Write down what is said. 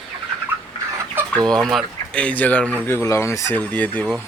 তো আমার এই জায়গার মুরগিগুলো আমি সেল দিয়ে দিব।